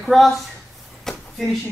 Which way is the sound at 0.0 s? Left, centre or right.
Centre.